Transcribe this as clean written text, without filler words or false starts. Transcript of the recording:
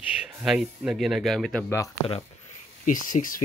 Height na ginagamit na backdrop is 6 feet.